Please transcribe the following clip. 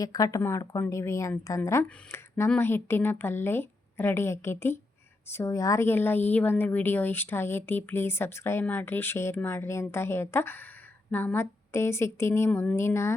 Cut ಮಾಡ್ಕೊಂಡಿವಿ ಅಂತಂದ್ರೆ ನಮ್ಮ ಹಿಟ್ಟಿನ ಪಲ್ಯ ರೆಡಿ ಆಕೈತಿ. ಸೊ ಯಾರಿಗೆಲ್ಲ ಈ ಒಂದು ವಿಡಿಯೋ ಇಷ್ಟ ಆಗೈತಿ, ಪ್ಲೀಸ್ ಸಬ್ಸ್ಕ್ರೈಬ್ ಮಾಡಿರಿ, ಶೇರ್ ಮಾಡಿರಿ ಅಂತ ಹೇಳ್ತಾ ನಾ ಮತ್ತೆ ಸಿಗ್ತೀನಿ ಮುಂದಿನ.